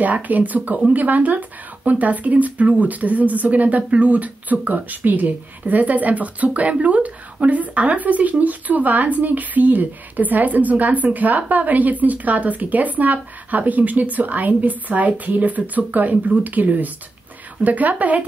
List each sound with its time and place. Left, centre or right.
0.0 s speech: right